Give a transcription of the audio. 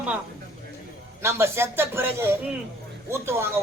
நம்ம செத்த பிறகு ஊத்துவாங்க.